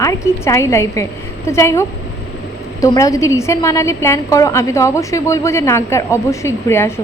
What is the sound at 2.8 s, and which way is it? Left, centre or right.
A woman's voice, centre.